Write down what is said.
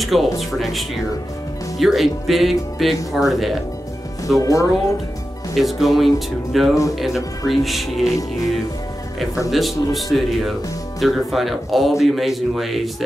Goals for next year. You're a big, big part of that. The world is going to know and appreciate you. And from this little studio, they're going to find out all the amazing ways that